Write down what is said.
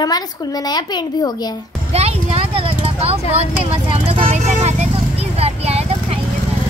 हमारे स्कूल में नया पेंट भी हो गया है। गाइस यहाँ का रगड़ा पाव बहुत फेमस है, हम लोग हमेशा खाते हैं, तो इस बार भी आए तो खाएंगे।